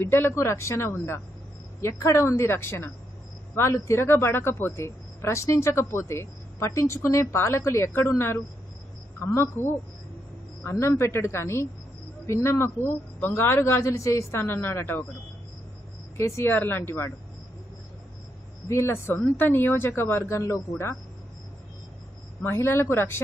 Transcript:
బిడ్డలకు రక్షణ ఉందా? ఎక్కడ ఉంది రక్షణ? వాళ్ళు తిరగబడకపోతే, ప్రశ్నించకపోతే పట్టించుకునే పాలకులు ఎక్కడున్నారు? అమ్మకు అన్నం పెట్టడు కానీ పిన్నమ్మకు బంగారు గాజులు చేయిస్తానన్నాడట ఒకడు, కేసీఆర్ లాంటివాడు. వీళ్ళ సొంత నియోజకవర్గంలో కూడా మహిళలకు రక్షణ.